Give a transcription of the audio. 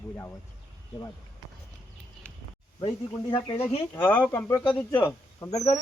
બોલાવો છે. જવા દો. ભાઈ, તી કુંડી સાહેબ કઈ નાખી? હા, કમ્પ્લીટ કરી દીધો. કમ્પ્લીટ કરી.